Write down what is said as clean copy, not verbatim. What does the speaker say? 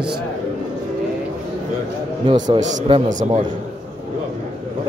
Miloslava, jesi spremna za more?